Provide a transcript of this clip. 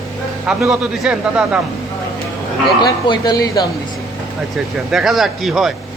আপনি কত দিচ্ছেন দাদা দাম? 1,45,000 দাম দিছি। আচ্ছা আচ্ছা, দেখা যাক কি হয়।